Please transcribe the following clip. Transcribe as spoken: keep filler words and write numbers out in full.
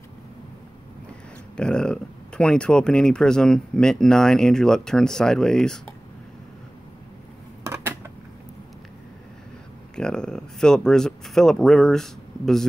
Got a twenty twelve Panini Prizm Mint nine Andrew Luck turned sideways. Got a Philip Riz- Philip Rivers Bazooka.